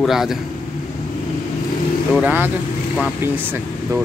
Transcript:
Dourada. Dourado com a pinça dourada.